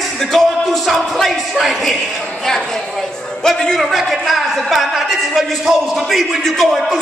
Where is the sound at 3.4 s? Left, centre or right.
Centre.